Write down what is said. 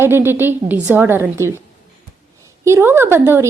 Identity disorder ಅಂತೀವಿ. ಈ ರೋಗ ಬಂದವರು.